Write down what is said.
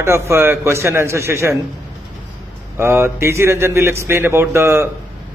Of question answer session. Teji Ranjan will explain about the